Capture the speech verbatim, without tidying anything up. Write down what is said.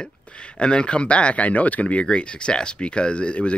And then come back. I know it's gonna be a great success because it, it was a